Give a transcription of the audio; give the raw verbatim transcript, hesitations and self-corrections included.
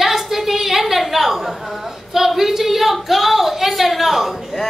Destiny in the Lord. Uh-huh. For reaching your goal in the Lord.